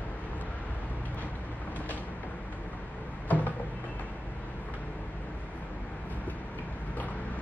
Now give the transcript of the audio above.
(no speech)